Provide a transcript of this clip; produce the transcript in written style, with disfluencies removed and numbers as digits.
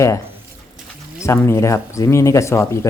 ส่ำนี้เลยครับสิมีในกระสอบอีก